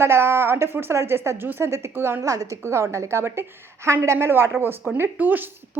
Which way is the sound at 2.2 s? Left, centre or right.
Right.